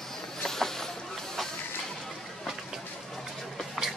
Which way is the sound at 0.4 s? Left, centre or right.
Centre.